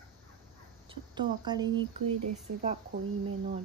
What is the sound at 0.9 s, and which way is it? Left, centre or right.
Speech, centre.